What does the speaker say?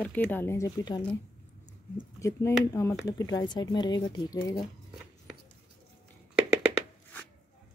करके डालें, जब भी डालें जितने मतलब कि ड्राई साइड में रहेगा ठीक रहेगा।